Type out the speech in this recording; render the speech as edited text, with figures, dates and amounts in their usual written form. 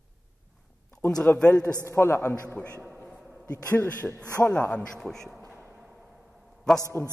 Unsere Welt ist voller Ansprüche, die Kirche voller Ansprüche. Was uns